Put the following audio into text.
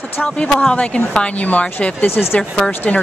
So tell people how they can find you, Marsha, if this is their first introduction.